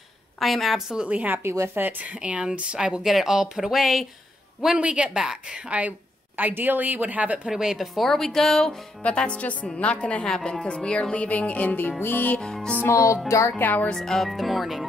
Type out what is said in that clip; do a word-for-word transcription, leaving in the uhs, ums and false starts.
I am absolutely happy with it, and I will get it all put away when we get back. I ideally would have it put away before we go, but that's just not gonna happen 'cause we are leaving in the wee, small, dark hours of the morning.